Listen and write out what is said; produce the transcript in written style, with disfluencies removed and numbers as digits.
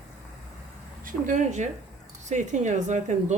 Şimdi önce zeytinyağı zaten.